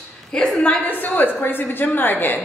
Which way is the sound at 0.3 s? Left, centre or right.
Centre.